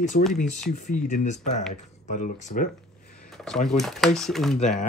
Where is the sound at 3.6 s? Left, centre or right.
Centre.